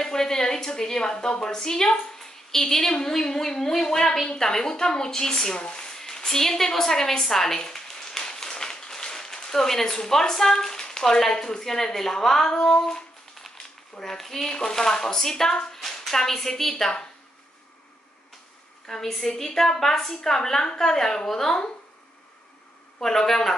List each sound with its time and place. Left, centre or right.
0.0 s a woman's voice: centre
8.2 s a sound: centre
11.3 s speech: left
12.5 s a sound: left
13.9 s speech: centre
18.9 s speech: centre
22.9 s speech: centre